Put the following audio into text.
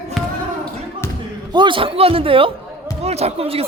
볼 자꾸 갔는데요? 볼 자꾸 움직였어요.